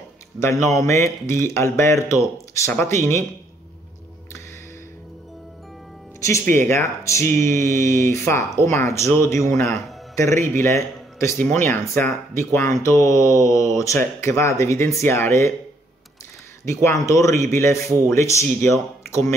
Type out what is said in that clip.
Dal nome di Alberto Sabatini, ci spiega, ci fa omaggio di una terribile testimonianza di quanto, cioè, che va ad evidenziare di quanto orribile fu l'eccidio